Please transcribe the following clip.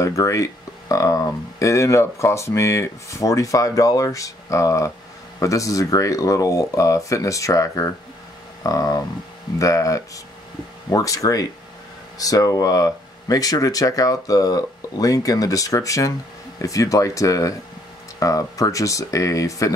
A great, it ended up costing me $45, but this is a great little fitness tracker that works great. So make sure to check out the link in the description if you'd like to purchase a fitness.